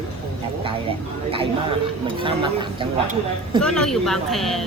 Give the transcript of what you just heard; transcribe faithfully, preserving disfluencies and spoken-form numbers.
แอบไกลแหละ ไกลมากเหมือนข้ามมาสามจังหวัด ก็เราอยู่บางแค